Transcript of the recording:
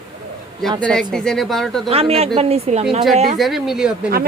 যে আপনার এক ডিজাইনে 12টা দরকার, আমি একবার নিছিলাম না তিন চার ডিজাইনে মিলিয়ে আপনি। আমি।